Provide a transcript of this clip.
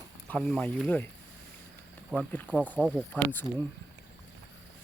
พันธุ์ใหม่อยู่เรื่อย แต่ก่อนเป็นกข6,000สูง